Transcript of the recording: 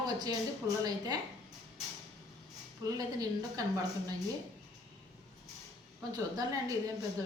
వచ్చేయండి పుల్లలు అయితే నిండు కనబడుతున్నాయి. కొంచెం చూద్దాంలేండి, ఇదేం పెద్ద.